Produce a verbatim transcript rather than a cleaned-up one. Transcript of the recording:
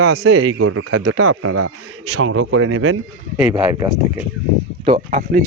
আছে, এই গরুর খাদ্যটা আপনারা সংগ্রহ করে নেবেন এই ভাইয়ের কাছ থেকে। তো আপনি।